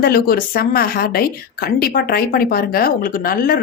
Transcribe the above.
அளவுக்கு ஒரு செம்ம ஹேர் டை. கண்டிப்பாக ட்ரை பண்ணி பாருங்க. உங்களுக்கு நல்ல